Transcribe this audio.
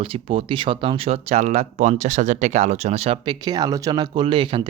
বলছি প্রতি শতাংশ 4,50,000 টাকা আলোচনা সাপেক্ষে। আলোচনা করলে এখান।